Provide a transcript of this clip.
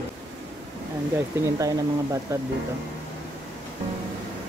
Ayan guys, tingin tayo ng mga bathtub dito.